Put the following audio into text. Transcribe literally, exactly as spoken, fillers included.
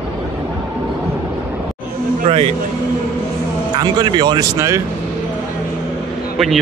Right, I'm going to be honest now. When you